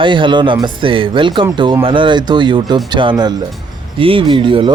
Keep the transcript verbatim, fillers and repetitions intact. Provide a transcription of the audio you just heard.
Hi, hello, నమస్తే. Welcome to మన రైతు యూట్యూబ్ ఛానల్. ఈ వీడియోలో.